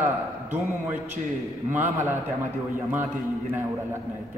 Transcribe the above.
duumu moichi maa malaate amadewoyya maati yinayihura la'nayiha ikkiha.